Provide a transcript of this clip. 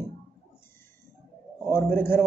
और मेरे घर।